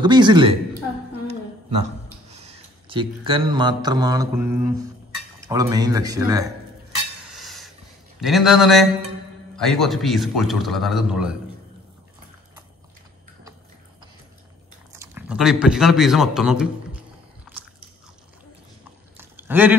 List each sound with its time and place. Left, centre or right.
0.0 s speech: centre
2.3 s speech: right
7.3 s a sound: centre
8.2 s a man's voice: centre
14.9 s speech: centre
19.1 s a sound: centre